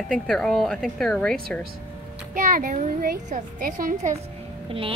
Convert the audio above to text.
I think they're erasers. Yeah, they're erasers. This one says banana.